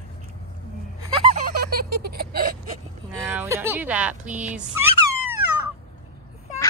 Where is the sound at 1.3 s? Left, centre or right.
Right.